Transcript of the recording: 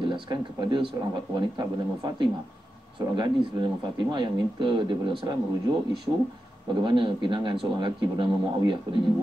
Jelaskan kepada seorang wanita bernama Fatimah, seorang gadis bernama Fatimah yang minta daripada Rasulullah merujuk isu bagaimana pinangan seorang lelaki bernama Muawiyah kepadanya.